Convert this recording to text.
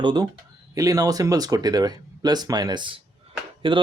ಮಾಡೋದು? ಇಲ್ಲಿ ನಾವು ಸಿಂಬಲ್ಸ್ ಕೊಟ್ಟಿದ್ದೇವೆ, ಪ್ಲಸ್ ಮೈನಸ್. ಇದರ.